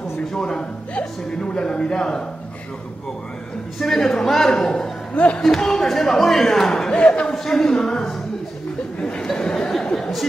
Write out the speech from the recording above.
Me lloran, se me nubla la mirada. Afloje un poco, ¿eh? Y se viene otro amargo. Y ponga yerba buena. Es mi mamá, sí, sí. Y si